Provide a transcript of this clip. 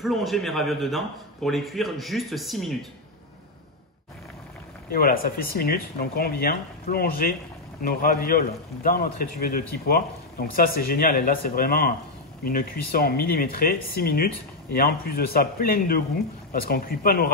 Plonger mes ravioles dedans pour les cuire juste 6 minutes. Et voilà, ça fait 6 minutes. Donc on vient plonger nos ravioles dans notre étuvée de petits pois. Donc ça, c'est génial. Et là, c'est vraiment une cuisson millimétrée, 6 minutes. Et en plus de ça, pleine de goût, parce qu'on ne cuit pas nos